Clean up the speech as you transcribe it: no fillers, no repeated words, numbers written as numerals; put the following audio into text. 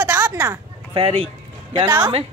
बताओ अपना। फेरी क्या नाम है?